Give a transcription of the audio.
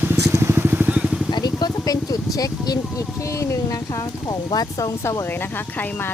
อันนี้ก็จะเป็นจุดเช็คอินอีกที่หนึ่งนะคะ ของวัดทรงเสวยนะคะ ใครมา